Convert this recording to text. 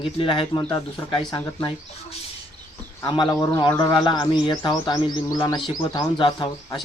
सांगितलेले आहेत म्हणतात, दुसरं काही सांगत नाहीत. आम्हाला वरून ऑर्डर आला, आम्ही येत आहोत, आम्ही मुलांना शिकवत आहोत, जात आहोत. अशा.